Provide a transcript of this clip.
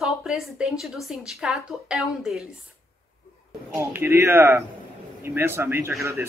Presidente do sindicato, é um deles. Bom, queria imensamente agradecer.